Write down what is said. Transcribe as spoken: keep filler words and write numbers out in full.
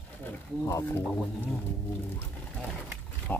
Aku.